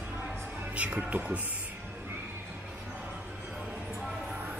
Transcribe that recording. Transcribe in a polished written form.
2.49.